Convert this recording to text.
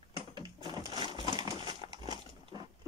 (no speech)